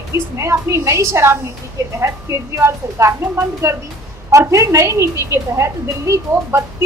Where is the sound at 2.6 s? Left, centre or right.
Right.